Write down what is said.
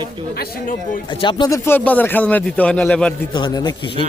80-90। আচ্ছা, আপনাদের তো বাজার খাজনা দিতে হয় না, লেবার দিতে হয় না নাকি?